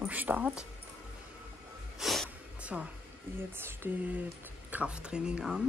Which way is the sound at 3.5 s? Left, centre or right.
Centre.